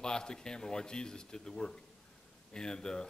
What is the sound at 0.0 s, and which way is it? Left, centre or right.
A man's voice, centre.